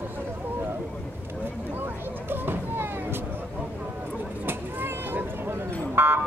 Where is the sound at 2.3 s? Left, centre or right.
Right.